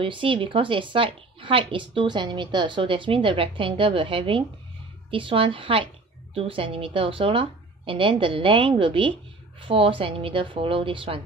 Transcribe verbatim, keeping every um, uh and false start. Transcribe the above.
You see, because the side height is two centimeter, so that means the rectangle will having this one height two centimeter also lah, and then the length will be four centimeter, follow this one.